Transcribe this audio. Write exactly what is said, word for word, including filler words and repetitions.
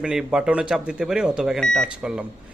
এই বাটনে চাপ দিতে পারি অথবা এখানে টাচ করলাম।